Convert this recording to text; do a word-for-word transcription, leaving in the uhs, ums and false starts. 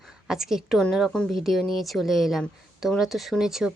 আজকে একটু অন্যরকম ভিডিও নিয়ে চলে এলাম। তোমরা তো শুনেছো।